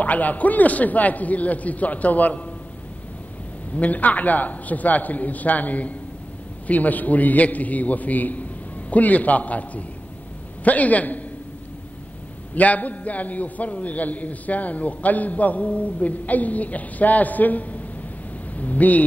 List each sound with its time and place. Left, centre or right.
0.0 s a man's voice: left
3.7 s a man's voice: left
12.5 s a man's voice: left